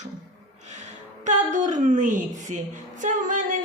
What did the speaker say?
Та дурниці, це в мене.